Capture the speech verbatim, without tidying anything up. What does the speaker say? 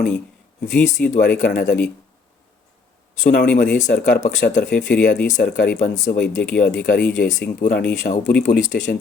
V सीद्वारे करण्यात आली. सुनावणीमध्ये सरकार पक्षातर्फे फिर्यादी सरकारी पंच, वैद्यकीय अधिकारी, जयसिंगपूर आणि शाहूपुरी पोलीस स्टेशन.